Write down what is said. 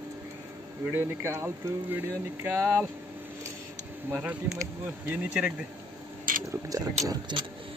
Video निकाल, तू video निकाल, मराठी मत बोल। ये नीचे रख दे। रुक जा, रुक जा, रुक जा।